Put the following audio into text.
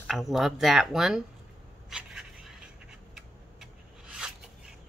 I love that one.